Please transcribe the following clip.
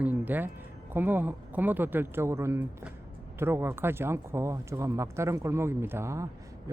인데 코모도 호텔 쪽으로는 도로가 가지 않고 조금 막다른 골목입니다.